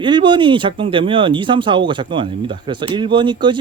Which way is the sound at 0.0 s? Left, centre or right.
Right.